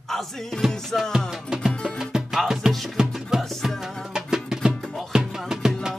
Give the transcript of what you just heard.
Азизам, аз ишқи ту бастам, охи ман дилам.